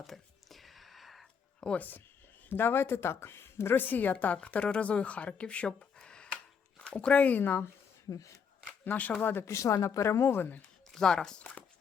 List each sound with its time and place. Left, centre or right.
0.0 s chopping: centre
1.6 s speech: left
2.5 s speech: left
8.1 s speech: left
8.6 s a sound: left
9.5 s speech: left
10.9 s speech: centre